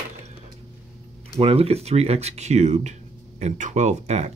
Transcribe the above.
When I look at 3x cubed and 12x,